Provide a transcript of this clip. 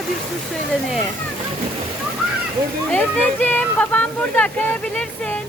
Bir su şöleni. Defneciğim, babam burada, kayabilirsin.